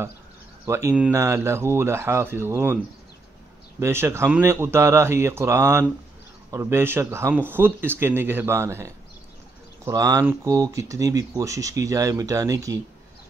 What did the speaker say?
व इन्ना लहू लहाफ़िज़ून। बेशक हमने उतारा है ये कुरान और बेशक हम खुद इसके निगहबान हैं। कुरान को कितनी भी कोशिश की जाए मिटाने की,